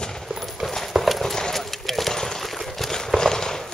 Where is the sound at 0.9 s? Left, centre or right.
Centre.